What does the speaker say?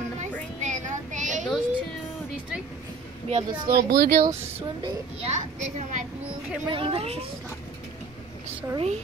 The frame. Got those two, these three. We have this little bluegill swim bait. Yep, these are my bluegill. Camera, you better just stop. Sorry.